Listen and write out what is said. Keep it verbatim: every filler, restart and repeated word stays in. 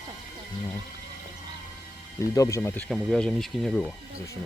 No. I dobrze Matyśka mówiła, że miśki nie było w zeszłym.